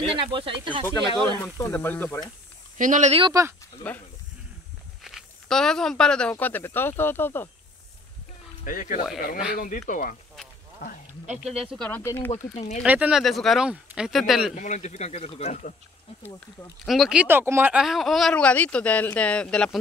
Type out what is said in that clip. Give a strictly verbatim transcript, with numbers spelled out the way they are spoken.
En las bolsaditas así. Enfócame todo un montón de palitos por allá. Y no le digo, pa. Todos esos son palos de jocote, todos, todos, todos, todos. Ella es que el azucarón es redondito, va. Es que el de azucarón tiene un huequito en medio. Este no es de azucarón, este es del... ¿Cómo lo identifican que es de azucarón? Este huequito. Un huequito, como un arrugadito de, de, de la punta.